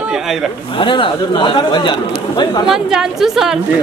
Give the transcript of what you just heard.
म जान्छु सर।